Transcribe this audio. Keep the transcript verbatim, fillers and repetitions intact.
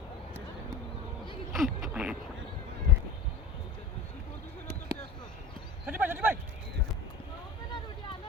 সজীব ভাই, সজীব ভাই।